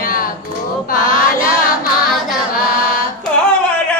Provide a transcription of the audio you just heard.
Gopala Madhava. కావర.